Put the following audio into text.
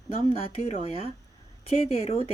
넘나들어야 제대로.